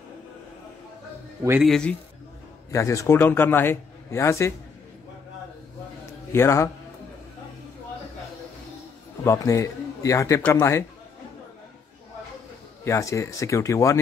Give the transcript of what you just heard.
Very easy, यहाँ से scroll down करना है, यहाँ से ये रहा। अब आपने यहाँ टैप करना है, यहाँ से सिक्योरिटी वार्निंग।